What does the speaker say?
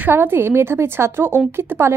সাড়া দিয়ে মেধাবী ছাত্র অঙ্কিত পালের।